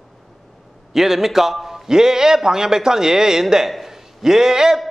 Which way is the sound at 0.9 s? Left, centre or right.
Centre.